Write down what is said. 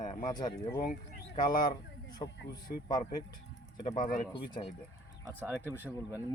হ্যাঁ, মাঝারি এবং কালার সব কিছুই পারফেক্ট, যেটা বাজারে খুবই চাহিদা। আচ্ছা, আরেকটা বিষয় বলবেন।